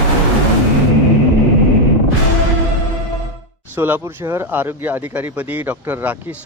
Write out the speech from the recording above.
सोलापूर शहर आरोग्य अधिकारीपदी डॉक्टर राखी.